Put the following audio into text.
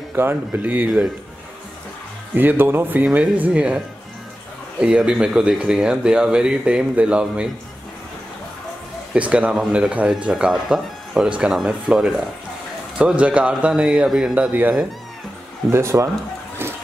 Can't believe it, ये दोनों females ही हैं। ये अभी मेरे को देख रही हैं। They are very tame, they love me. इसका नाम हमने रखा है जकार्ता और इसका नाम है फ्लोरिडा। सो जकार्ता ने ये अभी अंडा दिया है, this one.